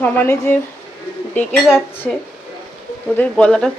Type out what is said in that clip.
সমানে যে ডেকে যাচ্ছে, ওদের গলাটা।